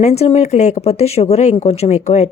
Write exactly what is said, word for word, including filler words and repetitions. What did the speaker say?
Condensed milk లేకపోతే sugar ఇంకొంచెం ఎక్కువ.